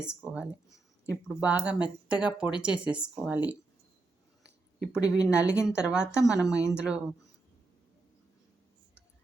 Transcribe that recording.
వేసుకోవాలి. ఇప్పుడు బాగా మెత్తగా పొడి చేసేసుకోవాలి. ఇప్పుడు ఇవి నలిగిన తర్వాత మనము ఇందులో.